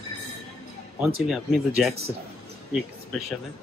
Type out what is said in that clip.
कौन सी ली आपने? तो जैक्स एक स्पेशल है।